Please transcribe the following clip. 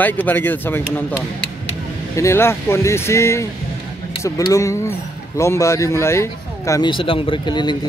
Baik kepada kita sebagai penonton. Inilah kondisi sebelum lomba dimulai. Kami sedang berkeliling.